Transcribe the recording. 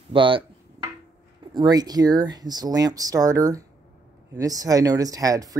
But right here is the lamp starter. And this, I noticed, had